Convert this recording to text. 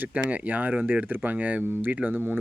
இருக்காங்க, யார் வந்து எடுத்திருப்பாங்க, வீட்டில் வந்து 3.